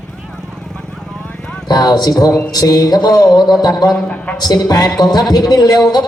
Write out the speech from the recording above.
9 16 4ครับโอ้โดนตัดบอล18ของทัพพริกนี่เร็วครับ